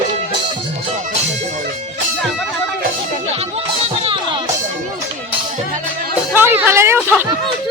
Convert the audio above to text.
উঠক, ইফালেৰে উঠক।